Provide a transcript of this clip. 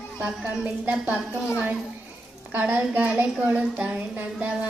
பக்கம் இந்த பக்கம் கடல்களை கொடுத்தாய். நந்தவ.